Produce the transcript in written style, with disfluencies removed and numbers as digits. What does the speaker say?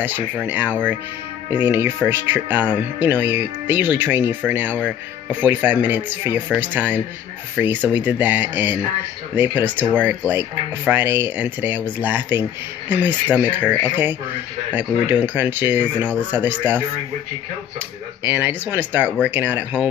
Session for an hour. You know, your first, you know, they usually train you for an hour or 45 minutes for your first time for free. So we did that, and they put us to work like Friday, and today I was laughing and my stomach hurt, okay? Like we were doing crunches and all this other stuff. And I just want to start working out at home.